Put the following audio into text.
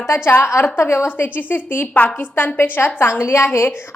भारताच्या अर्थव्यवस्थेची स्थिती पाकिस्तानपेक्षा चांगली आहे.